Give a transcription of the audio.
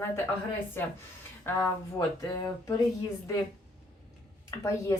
Знаєте, агресія, вот, переїзди, поїздки.